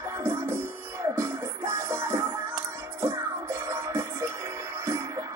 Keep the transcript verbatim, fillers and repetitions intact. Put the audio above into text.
The stars have arrived, come.